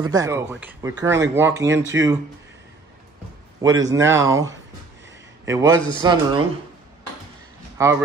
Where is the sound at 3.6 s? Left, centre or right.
Centre.